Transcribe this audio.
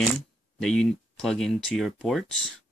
That you plug into your ports.